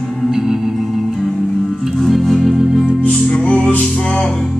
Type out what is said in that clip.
Snow is falling.